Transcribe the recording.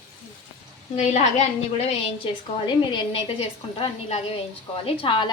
ఇంకా ఇలాగే అన్నీ కూడా వేయించేసుకోవాలి. మీరు ఎన్ని అయితే చేసుకుంటారో అన్నీ ఇలాగే వేయించుకోవాలి. చాలా.